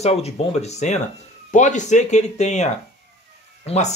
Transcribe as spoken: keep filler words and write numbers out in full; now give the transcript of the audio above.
Saiu de bomba de cena, pode ser que ele tenha uma